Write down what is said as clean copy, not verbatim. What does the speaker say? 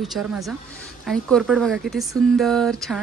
विचार माझा. आणि कोरपड बघा किती सुंदर छान.